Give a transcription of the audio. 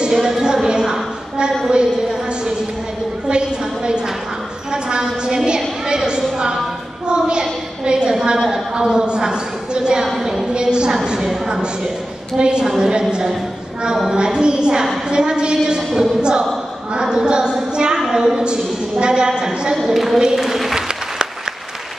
学得特别好，但我也觉得他学习态度非常非常好。他常前面背着书包，后面背着他的奥托萨克斯，就这样每天上学放学，非常的认真。那我们来听一下，所以他今天就是独奏，啊，他独奏是家和舞曲，请大家掌声鼓励鼓励。